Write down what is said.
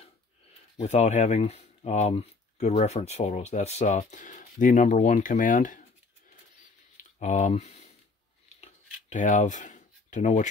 without having good reference photos. That's the number one command to know what